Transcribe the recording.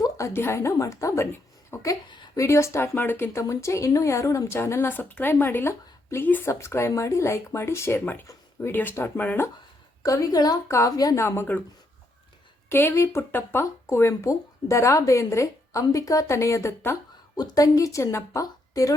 ಅಧ್ಯಯನ ಮಾಡ್ತಾ ಬನ್ನಿ. Okay, video start ಮಾಡೋಕ್ಕಿಂತ ಮುಂಚೆ ಇನ್ನೂ ಯಾರೂ ನಮ್ಮ ಚಾನಲ್ನ ಸಬ್ಸ್ಕ್ರೈಬ್ ಮಾಡಿಲ್ಲ, ಪ್ಲೀಸ್ ಸಬ್ಸ್ಕ್ರೈಬ್ ಮಾಡಿ, ಲೈಕ್ ಮಾಡಿ, ಶೇರ್ ಮಾಡಿ. ವಿಡಿಯೋ ಸ್ಟಾರ್ಟ್ ಮಾಡೋಣ. ಕವಿಗಳ ಕಾವ್ಯ ನಾಮಗಳು: KV Puttappa Kuvempu, Da Ra Bendre, Ambika Tanayadatta, Uttangi Chennappa,.